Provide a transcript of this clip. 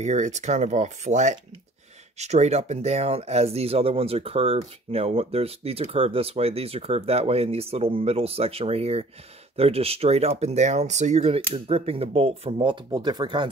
Here, it's kind of a flat, straight up and down, as these other ones are curved. You know, these are curved this way, these are curved that way, and this little middle section right here, they're just straight up and down. So you're gripping the bolt from multiple different kinds.